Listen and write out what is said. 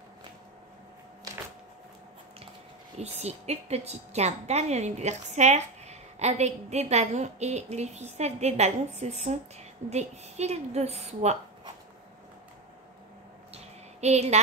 Ici, une petite carte d'anniversaire avec des ballons et les ficelles des ballons, ce sont des fils de soie. Et là,